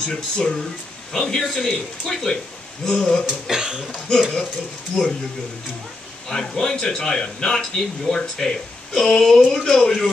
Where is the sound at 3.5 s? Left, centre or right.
Centre.